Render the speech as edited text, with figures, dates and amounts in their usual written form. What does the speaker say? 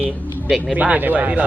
เด็กในบ้านด้วยที่เรา